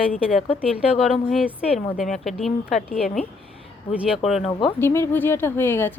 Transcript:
এদিকে দেখো তেলটা গরম হয়ে এসেছে, এর মধ্যে আমি একটা ডিম ফাটিয়ে আমি ভুজিয়া করে নেবো। ডিমের ভুজিয়াটা হয়ে গেছে।